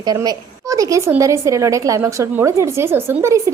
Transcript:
இப்போதைக்கு சுந்தரி சீரியலோட climax shoot முடிஞ்சிடுச்சு. So சுந்தரி.